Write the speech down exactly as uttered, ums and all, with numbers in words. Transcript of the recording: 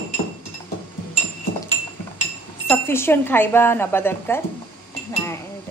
Sufficient ଖାଇବା ନେବା ଦରକାର। ଆଣ୍ଡ।